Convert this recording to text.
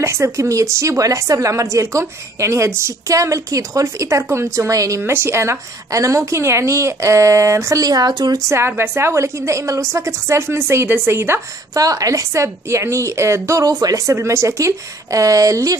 حساب كمية الشيب وعلى حساب العمر ديالكم. يعني هذا الشيء كامل كيدخل في اطاركم نتوما، يعني ماشي أنا ممكن يعني نخليها ثلث ساعة ربع ساعة، ولكن دائما الوصفة كتختلف من سيده لسيده، فعلى حساب يعني الظروف وعلى حساب المشاكل اللي.